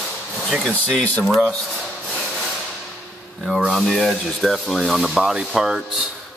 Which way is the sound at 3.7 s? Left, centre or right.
Centre.